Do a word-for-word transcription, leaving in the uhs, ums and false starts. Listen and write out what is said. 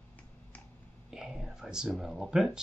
And if I zoom in a little bit,